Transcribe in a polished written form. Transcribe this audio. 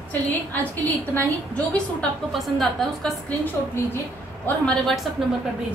चलिए आज के लिए इतना ही। जो भी सूट आपको पसंद आता है उसका स्क्रीनशॉट लीजिए और हमारे व्हाट्सएप नंबर पर भेजिए।